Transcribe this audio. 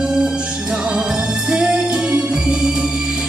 Już nocy i dni.